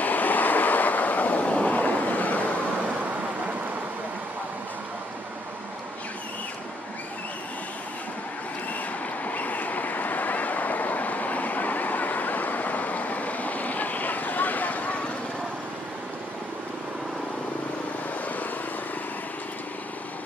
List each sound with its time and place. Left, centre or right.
0.0 s waves: left
9.2 s vehicle: left